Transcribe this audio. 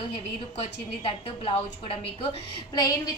Heavy look వచ్చింది. That blouse కూడా మీకు ప్లెయిన్ విత్.